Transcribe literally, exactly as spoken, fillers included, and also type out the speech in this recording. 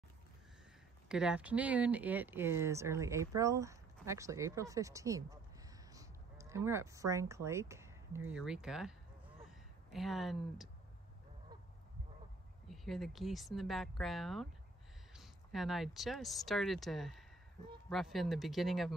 Good afternoon. It is early April, actually April fifteenth, and we're at Frank Lake near Eureka, and you hear the geese in the background, and I just started to rough in the beginning of